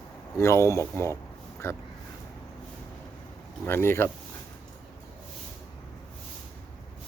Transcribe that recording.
เงาหมอกๆครับ มานี่ครับ